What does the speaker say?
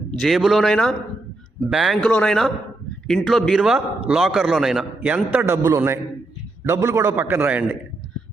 జేబులోనైనా, బ్యాంకులోనైనా, ఇంట్లో బీరువా లాకర్లోనైనా ఎంత డబ్బులు ఉన్నాయి? డబ్బులు కూడా పక్కన రాయండి.